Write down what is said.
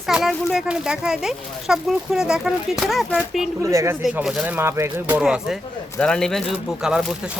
কালারগুলো এখানে দেখায় দেয়, সবগুলো খুলে দেখানোর কিছু না, আপনার প্রিন্টগুলো শুধু দেখবেন। দেখাচ্ছি, সমস্যা নাই, মাপ একই বড় আছে। যারা নেবেন যদি কালার বুঝতে।